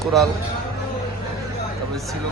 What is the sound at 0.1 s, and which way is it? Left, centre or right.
Speech, centre.